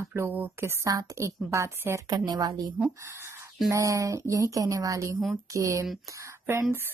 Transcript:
आप लोगों के साथ एक बात शेयर करने वाली हूँ। मैं यही कहने वाली हूँ कि फ्रेंड्स।